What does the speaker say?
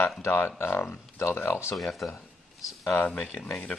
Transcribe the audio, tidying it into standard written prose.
Dot delta L. So we have to make it negative.